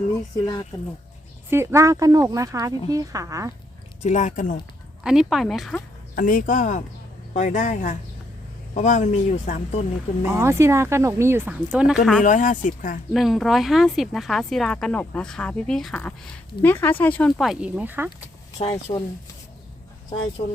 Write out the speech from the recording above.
นี้ศิลากนก ศิลากนกนะคะ พี่ๆค่ะ ศิลากนก อันนี้ปล่อยไหมคะ อันนี้ก็ปล่อยได้ค่ะ เพราะว่ามันมีอยู่3ต้นในต้นแม่ อ๋อศิลากนกมีอยู่ 3 ต้นนะคะ ต้นนี้150ค่ะ 150นะคะศิลากนกนะคะ พี่ๆค่ะแม่ค้าชายชนปล่อยอีกไหมคะ ชายชนชายชน